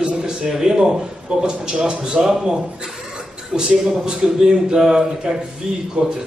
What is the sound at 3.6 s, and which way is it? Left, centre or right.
A man's voice, right.